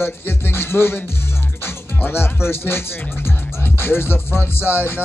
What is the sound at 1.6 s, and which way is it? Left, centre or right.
Music, left.